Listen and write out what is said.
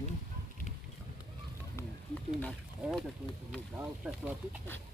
Aqui tem mais pedra, tem outro lugar, o pessoal tudo.